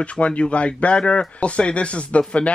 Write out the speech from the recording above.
Which one do you like better? We'll say this is the